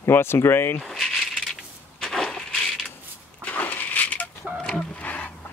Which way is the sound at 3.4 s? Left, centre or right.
Left.